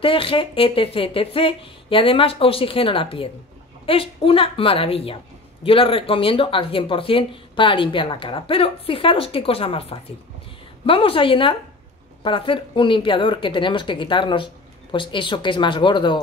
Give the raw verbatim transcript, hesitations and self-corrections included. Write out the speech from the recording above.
T G, etcétera, etcétera, y además oxigena la piel. Es una maravilla. Yo la recomiendo al cien por cien para limpiar la cara. Pero fijaros qué cosa más fácil. Vamos a llenar, para hacer un limpiador que tenemos que quitarnos, pues eso que es más gordo.